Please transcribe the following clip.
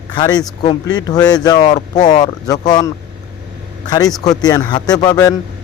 খারিজ কমপ্লিট হয়ে যাওয়ার পর যখন খারিজ খতিয়ান হাতে পাবেন,